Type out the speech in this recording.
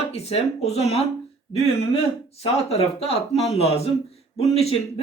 İsem o zaman düğümümü sağ tarafta atmam lazım. Bunun için